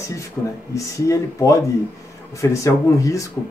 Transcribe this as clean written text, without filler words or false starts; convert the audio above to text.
Pacífico, né? E se ele pode oferecer algum risco.